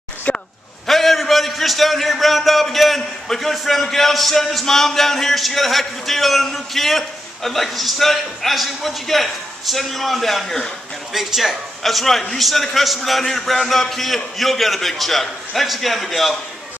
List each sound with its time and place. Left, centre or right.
0.3 s a sound: left
0.8 s a man's voice: centre
11.1 s a man's voice: centre